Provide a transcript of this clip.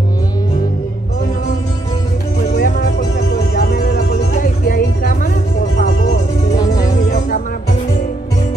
Oh, no. Pues voy a llamar a la policía, pues llámele a la policía y si hay cámara, por favor, que le den el video cámara para que.